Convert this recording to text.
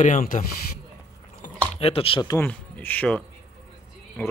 Варианта. Этот шатун еще.